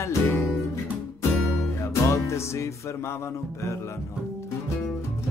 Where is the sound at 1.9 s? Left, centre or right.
Left.